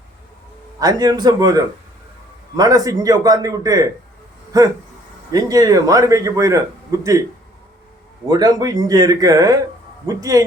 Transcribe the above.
5 நிமிஷம் போதும். மனசு இங்கே உட்கார்ந்து விட்டு எங்கே மாடு மேய்க்க போயிடும் புத்தி. உடம்பு இங்கே இருக்க, புத்தி.